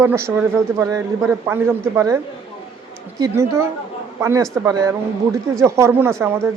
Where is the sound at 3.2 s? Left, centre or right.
Centre.